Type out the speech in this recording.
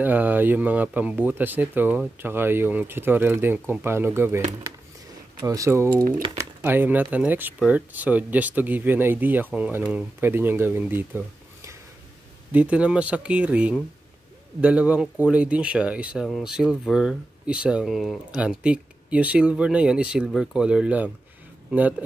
Yung mga pambutas nito, tsaka yung tutorial din kung paano gawin. So, I am not an expert, so just to give you an idea kung anong pwede niyang gawin dito. Dito naman sa keyring, dalawang kulay din siya, isang silver, isang antique. Yung silver na yon is silver color lang, not